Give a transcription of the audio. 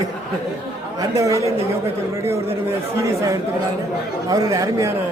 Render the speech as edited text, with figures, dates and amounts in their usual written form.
அந்த வகையில் இந்த யோகா சொல்றடி ஒரு தடவை சீரியஸாக எடுத்துக்கிறாங்க. அவர்கள் அருமையான.